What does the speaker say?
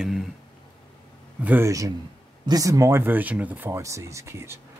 Version. This is my version of the 5Cs kit.